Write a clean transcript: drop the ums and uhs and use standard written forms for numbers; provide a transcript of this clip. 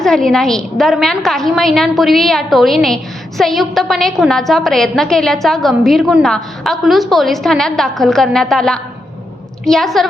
झाली नाही. दरम्यान काही महिन्यांपूर्वी या टोळीने संयुक्तपणे खुनाचा प्रयत्न केल्याचा गंभीर गुन्हा अकलूज पोलीस ठाण्यात दाखल करण्यात आला. या सर्व.